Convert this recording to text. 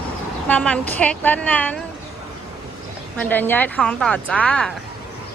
มามัมเค้กแล้วนั้น มันเดินย้ายท้องต่อจ้า